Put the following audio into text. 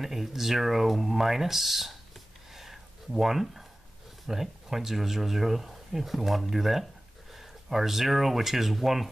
80 minus 1, right? 0.000 if we want to do that. R0, which is 1.